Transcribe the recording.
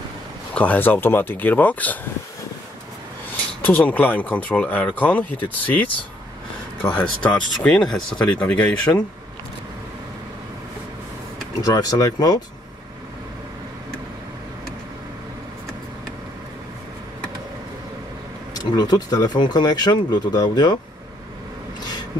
Car has automatic gearbox, two-zone climate control aircon, heated seats. Car has touchscreen, has satellite navigation, drive select mode, Bluetooth telephone connection, Bluetooth audio.